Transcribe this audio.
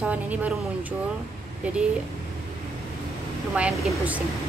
Cawan ini baru muncul, jadi lumayan bikin pusing.